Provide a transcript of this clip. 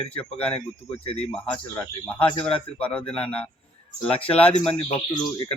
చెప్పగానే గుర్తుకొచ్చేది మహాశివరాత్రి. మహాశివరాత్రి పర్వదినాన లక్షలాది మంది భక్తులు ఇక్కడ.